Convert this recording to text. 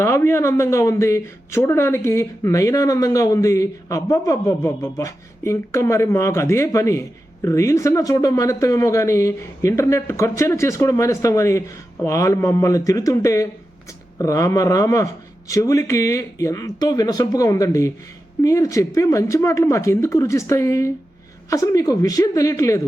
శ్రావ్యానందంగా ఉంది, చూడడానికి నయనానందంగా ఉంది. అబ్బబ్బబ్బబ్బబ్బబ్బా! ఇంకా మరి మాకు అదే పని. రీల్స్ అన్నా చూడడం మానేస్తామేమో కానీ, ఇంటర్నెట్ ఖర్చు అయినా చేసుకోవడం మానేస్తాం. కానీ వాళ్ళు మమ్మల్ని తిడుతుంటే రామ రామ, చెవులకి ఎంతో వినసొంపుగా ఉందండి. మీరు చెప్పే మంచి మాటలు మాకు ఎందుకు రుచిస్తాయి? అసలు మీకు విషయం తెలియట్లేదు.